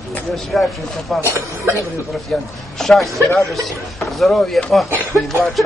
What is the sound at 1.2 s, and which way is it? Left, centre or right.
Speech, right.